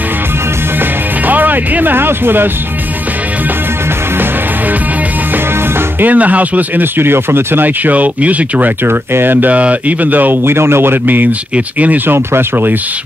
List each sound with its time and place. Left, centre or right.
1.2 s speech: right
5.9 s speech: right
8.8 s speech: right
9.5 s speech: right
10.4 s speech: right
11.5 s speech: right
12.1 s speech: right